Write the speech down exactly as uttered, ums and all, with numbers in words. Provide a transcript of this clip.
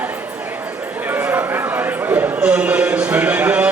Lakshmana.